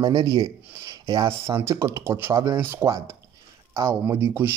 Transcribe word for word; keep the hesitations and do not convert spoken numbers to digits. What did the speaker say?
Ɛnɛ deɛ, ɛyɛ Asante Kɔtɔkɔ travelling squad a wɔde kɔ.